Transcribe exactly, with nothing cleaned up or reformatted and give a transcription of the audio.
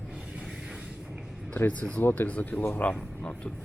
тридцять злотих за кілограм. Ну, тут.